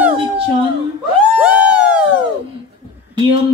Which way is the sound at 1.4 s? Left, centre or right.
Centre.